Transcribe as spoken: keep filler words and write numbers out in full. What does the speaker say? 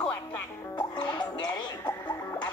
Kuat, nak. Gary.